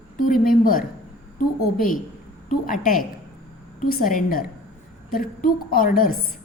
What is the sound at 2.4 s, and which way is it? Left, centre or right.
A woman's voice, left.